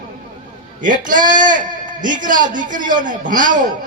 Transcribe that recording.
એટલે દીકરા દીકરીઓને ભણાવો.